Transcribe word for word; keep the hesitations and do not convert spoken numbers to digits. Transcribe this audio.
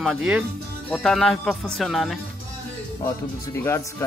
Dele, botar a nave pra funcionar, né? Ó, tudo desligado.